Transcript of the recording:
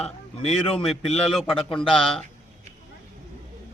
మీరు మీ పిల్లలు పడకుండా.